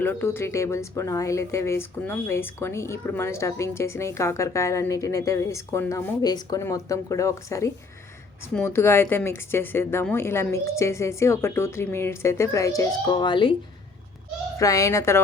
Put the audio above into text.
2-3 table spoon oil అయితే వేసుకుందాం. వేసుకొని ఇప్పుడు మనం స్టఫింగ్ చేసిన ఈ కాకరకాయలన్నిటిని అయితే వేసుకుందాము. వేసుకొని మొత్తం కూడా ఒకసారి స్మూత్గా అయితే మిక్స్ చేసేద్దాము. ఇలా మిక్స్ చేసేసి ఒక 2-3 మినిట్స్ అయితే ఫ్రై చేసుకోవాలి. ఫ్రై అయిన తర్వాత.